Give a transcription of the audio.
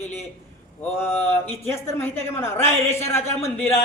गेले. इतिहास तर माहित आहे का म्हणा? रायरेश्वराच्या मंदिरात.